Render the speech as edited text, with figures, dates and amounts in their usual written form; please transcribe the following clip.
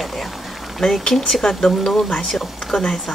돼요. 만약에 김치가 너무너무 맛이 없거나 해서.